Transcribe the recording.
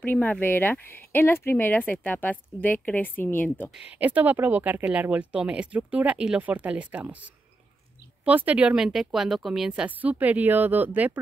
Primavera en las primeras etapas de crecimiento. Esto va a provocar que el árbol tome estructura y lo fortalezcamos. Posteriormente, cuando comienza su periodo de